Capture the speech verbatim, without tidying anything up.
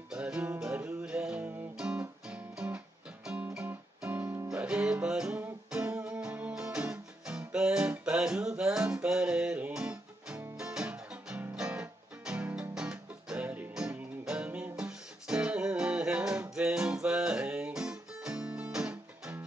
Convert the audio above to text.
Ba-do-ba-do-da. Ba-de-ba-dum-dum. Ba-ba-do-ba-ba-de-dum. Stand by.